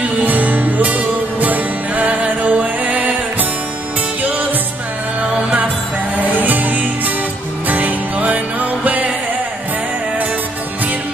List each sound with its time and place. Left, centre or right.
0.2 s music: right
6.1 s music: right